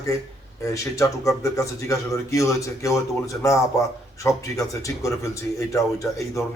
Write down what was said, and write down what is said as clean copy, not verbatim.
সেই চাটুকারদের কাছে জিজ্ঞাসা করে কি হয়েছে, কেউ হয়তো বলেছে না আপা সব ঠিক আছে, ঠিক করে ফেলছি, এইটা ওইটা, এই ধরনের।